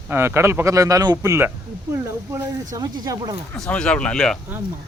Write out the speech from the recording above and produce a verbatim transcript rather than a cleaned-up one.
கடல் பக்கத்தில் இருந்தாலும் உப்பு இல்லை. உப்பு இல்லை, உப்பு இல்லை. இது சமைச்சு சாப்பிடலாம். சமைச்சு சாப்பிடலாம் இல்லையா? ஆமாம்.